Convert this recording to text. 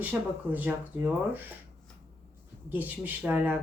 Dışa bakılacak diyor. Geçmişle alakalı.